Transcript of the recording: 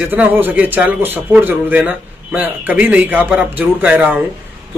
जितना हो सके चैनल को सपोर्ट जरूर देना। मैं कभी नहीं कहा पर अब जरूर कह रहा हूँ। तो।